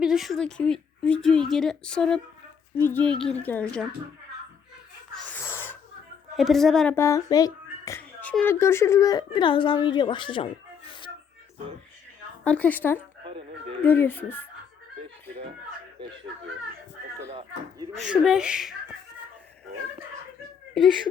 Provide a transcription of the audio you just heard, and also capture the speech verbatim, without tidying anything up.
Bir de şuradaki vi- videoyu geri sarıp videoya geri geleceğim. Hepinize merhaba ve şimdi görüşürüz ve birazdan video başlayacağım. Arkadaşlar, görüyorsunuz. beş lira beş yazıyor. Mesela yirmi Şu beş. Bir de şu.